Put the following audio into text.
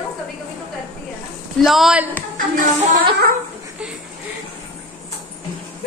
कभी कभी तो करती है ना। लॉल।